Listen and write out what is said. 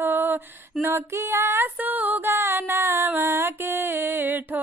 नकिया सुगानावा के।